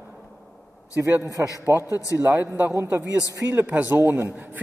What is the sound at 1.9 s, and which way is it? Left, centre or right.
Speech, left.